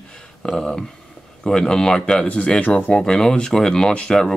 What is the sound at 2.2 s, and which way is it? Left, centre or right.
Speech, left.